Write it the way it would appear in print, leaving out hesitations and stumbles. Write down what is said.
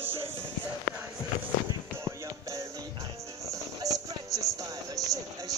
Before your very eyes. A scratch, a smile, a shake, a